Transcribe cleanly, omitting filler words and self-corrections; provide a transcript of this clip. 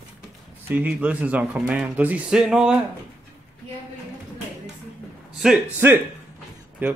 See, he listens on command. Does he sit and all that? Yeah, but you have to like listen. Sit, sit. Yep.